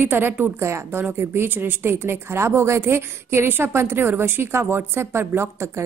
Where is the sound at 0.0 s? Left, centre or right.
Right.